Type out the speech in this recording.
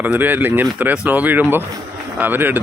പറഞ്ഞിട്ട് കാര്യമില്ല, ഇങ്ങനെ ഇത്രയും സ്നോ വീഴുമ്പോൾ അവരെടുത്ത്.